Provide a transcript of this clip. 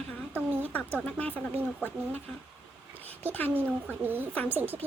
นะคะ ตรงนี้ตอบโจทย์มากๆสำหรับวีโนขวดนี้นะคะ พี่ทานวีโนขวดนี้3สิ่งที่พี่